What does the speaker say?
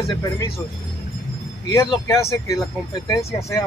De permisos. Y es lo que hace que la competencia sea